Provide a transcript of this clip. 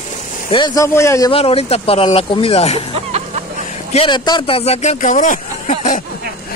Eso voy a llevar ahorita para la comida. ¿Quiere tortas aquel cabrón?